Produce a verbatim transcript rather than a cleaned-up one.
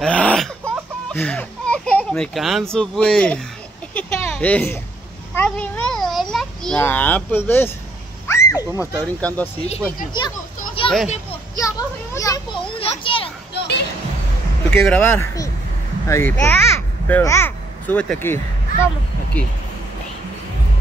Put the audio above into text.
Ah, me canso, pues. Eh. A mí me duele aquí. Ah, pues ves. ¿Cómo está brincando así, pues? Yo, yo, eh. yo, yo, yo, yo quiero. ¿Tú quieres grabar? Sí. Ahí, pues. Ah, pero, ah. Súbete aquí. ¿Cómo? Aquí.